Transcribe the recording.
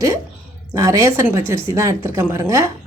நான் ரேஷன் பச்சரிசி தான் எடுத்திருக்கேன் பாருங்கள்.